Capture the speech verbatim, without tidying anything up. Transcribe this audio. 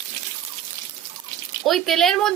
ওই তেলের মধ্যে।